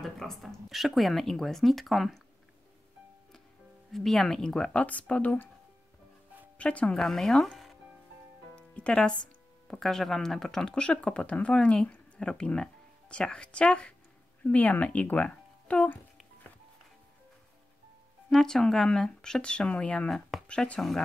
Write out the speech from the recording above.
Proste. Szykujemy igłę z nitką, wbijamy igłę od spodu, przeciągamy ją i teraz pokażę Wam na początku szybko, potem wolniej. Robimy ciach, ciach, wbijamy igłę tu, naciągamy, przytrzymujemy, przeciągamy.